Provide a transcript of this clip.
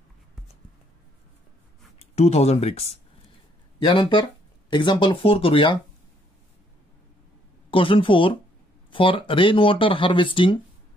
2000 bricks. यानंतर example 4 करूया. Question 4, for rain water harvesting.